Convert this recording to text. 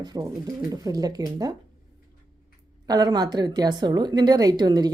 ഇതുണ്ട്, ഫ്രില്ലൊക്കെ ഉണ്ട്. കളർ മാത്രമേ വ്യത്യാസമുള്ളൂ. ഇതിന്റെ റേറ്റ് വന്നിരിക്കുന്നത്.